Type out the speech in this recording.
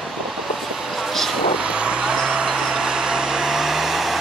Caution, bus is.